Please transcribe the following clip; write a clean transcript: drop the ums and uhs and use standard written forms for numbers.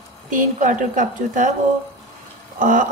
3/4 cup जो था वो।